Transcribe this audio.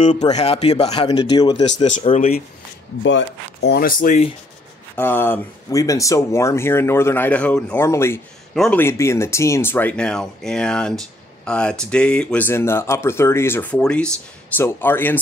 Super happy about having to deal with this this early, but honestly, we've been so warm here in northern Idaho. Normally it'd be in the teens right now, and today it was in the upper 30s or 40s. So our